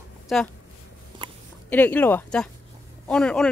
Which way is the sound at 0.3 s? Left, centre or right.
Centre.